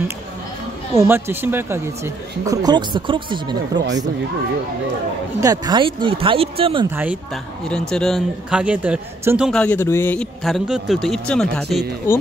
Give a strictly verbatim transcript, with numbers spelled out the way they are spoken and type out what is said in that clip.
오, 맞지. 신발 가게지. 크로, 크록스, 크록스 집이네. 크록스. 아니, 이거, 이거, 이거, 이거. 그러니까 다, 있, 다 입점은 다 있다. 이런저런 가게들, 전통 가게들 외에 입, 다른 것들도 입점은 다 돼 있다.